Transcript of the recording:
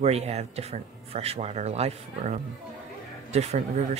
Where you have different freshwater life from different river